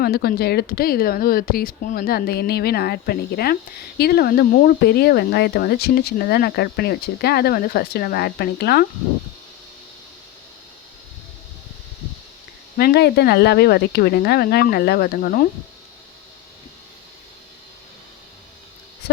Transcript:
வந்து கொஞ்சம் எடுத்துகிட்டு இதில் வந்து ஒரு 3 ஸ்பூன் வந்து அந்த எண்ணெயவே நான் ஆட் பண்ணிக்கிறேன். இதில் வந்து 3 பெரிய வெங்காயத்தை வந்து சின்ன சின்னதாக நான் கட் பண்ணி வச்சுருக்கேன். அதை வந்து ஃபஸ்ட்டு நம்ம ஆட் பண்ணிக்கலாம். வெங்காயத்தை நல்லாவே வதக்கி விடுங்க. வெங்காயம் நல்லா வதங்கணும். ஸோ